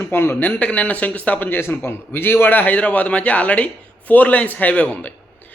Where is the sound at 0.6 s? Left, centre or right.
Left.